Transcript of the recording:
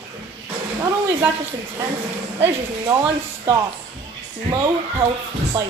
Not only is that just intense, that is just non-stop, low health fight.